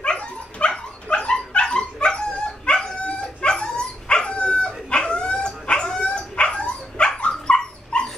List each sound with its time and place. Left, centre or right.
0.0 s dog: left